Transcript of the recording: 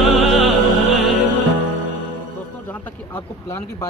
दोस्तों जहाँ तक कि आपको प्लान की बात।